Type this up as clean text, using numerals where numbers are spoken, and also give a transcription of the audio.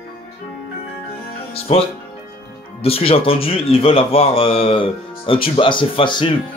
Je pense, de ce que j'ai entendu, ils veulent avoir un tube assez facile.